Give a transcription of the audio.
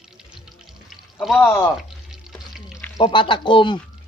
ครับพ่อ ปลาตะกลม